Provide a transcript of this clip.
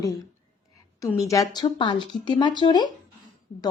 তুমি যাচ্ছ পালকিতে মা চড়ে।